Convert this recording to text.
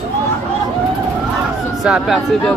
C'est à partir de